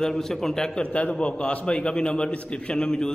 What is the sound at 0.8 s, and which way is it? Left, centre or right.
A man's voice, left.